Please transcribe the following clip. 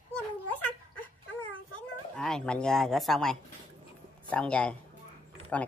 Giờ mình rửa xong, mình sẽ nấu. Rồi, mình rửa xong rồi. Xong giờ con này.